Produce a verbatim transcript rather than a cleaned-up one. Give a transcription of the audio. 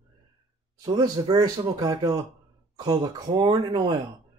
So this is a very simple cocktail called a corn and oil.